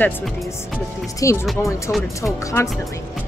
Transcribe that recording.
With these teams. We're going toe to toe constantly.